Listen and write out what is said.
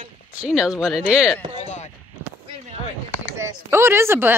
She knows what it is. Hold on. Wait a minute. She's asking. Oh, it is a